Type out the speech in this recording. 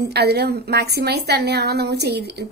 അതിൽ മാക്സിമൈസ് തന്നെയാണോ നമ്മൾ ചെയ്ത്.